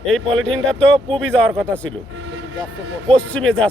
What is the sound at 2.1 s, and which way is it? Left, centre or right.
Vehicle, right.